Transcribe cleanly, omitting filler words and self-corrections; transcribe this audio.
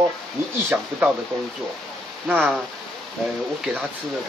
你意想不到的工作。那我给他吃了。